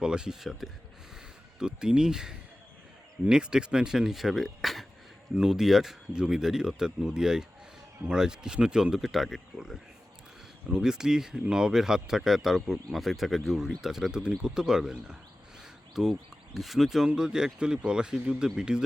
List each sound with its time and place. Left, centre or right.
0.0 s speech: centre
10.7 s speech: centre